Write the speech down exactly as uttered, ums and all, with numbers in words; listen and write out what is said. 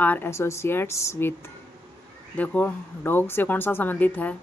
Are associates with. देखो dog से कौन सा संबंधित है?